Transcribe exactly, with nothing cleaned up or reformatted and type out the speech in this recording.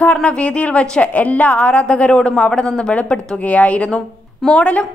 ഉദ്ഘാടന വേദിയിൽ വച്ച് എല്ലാ ആരാധകരോടും അവിടെ നിന്ന് വെളിപ്പെടുത്തുകയായിരുന്നു. മോഡലും.